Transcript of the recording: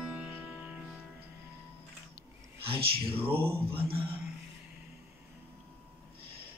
Очарована.